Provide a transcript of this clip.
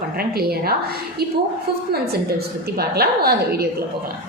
பண்ணுறேன் கிளியராக. இப்போது fifth month symptoms பற்றி பார்க்கலாம். வாங்க வீடியோக்குள்ளே போகலாம்.